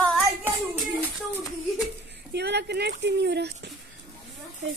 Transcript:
ये वाला कनेक्ट ही नहीं हो रहा।